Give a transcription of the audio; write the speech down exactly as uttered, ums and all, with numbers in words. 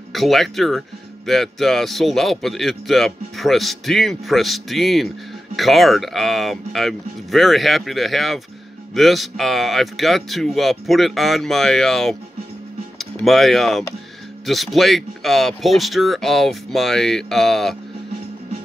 Collector that uh, sold out, but it uh, pristine, pristine card. Um, I'm very happy to have this. Uh, I've got to uh, put it on my uh, my um, display uh, poster of my uh,